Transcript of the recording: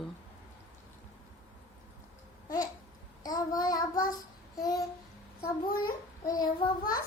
Laba-laba, sabun, laba.